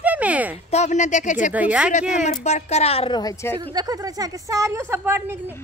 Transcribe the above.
में तब ने देखै छै खूबसूरत हमर बरकरार रहै छै। देखैत रहै छै कि साड़ियो सब बड़ नीक।